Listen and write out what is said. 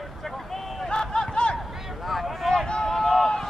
Relax.